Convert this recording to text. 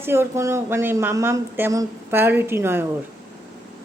ওর কোনো মানে মাম্মাম তেমন প্রায়োরিটি নয় ওর।